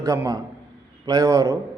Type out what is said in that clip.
Durgamma flyover.